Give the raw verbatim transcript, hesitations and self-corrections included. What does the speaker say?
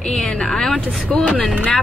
And I went to school and then napped.